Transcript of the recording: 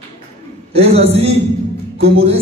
Es así como de